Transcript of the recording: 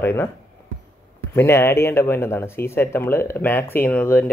പറയുന്നത്. പിന്നെ ആഡ് ചെയ്യേണ്ട പോയിന്റ് എന്താണ്? CSAT നമ്മൾ മാക്സ് ചെയ്യുന്നതിന്റെ.